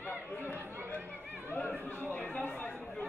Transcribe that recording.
Bak görüyor musun? 10 kişi ceza sahasını.